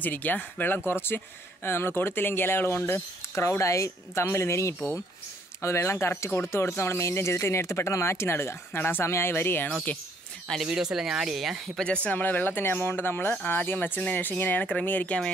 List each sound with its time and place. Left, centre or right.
0.0 s speech: left
10.6 s speech: centre
11.8 s speech: centre